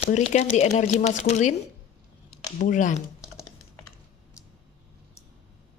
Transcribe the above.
Berikan di energi maskulin, bulan.